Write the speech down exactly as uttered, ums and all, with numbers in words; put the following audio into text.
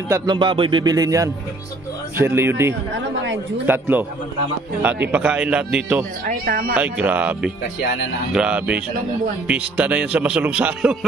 Tatlong baboy bibilhin yan. Sir Leo D. Ano mga June? Tatlo. At ipakain lahat dito. Ay, tama. Ay, grabe. Kasyana na ang Grabe. Tatlong buwan. Pista na yan sa Masulong-Salong.